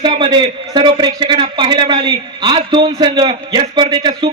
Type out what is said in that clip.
मध्ये सर्व प्रेक्षकांना पाहायला मिळाली. आज दोन संघ या स्पर्धेच्या.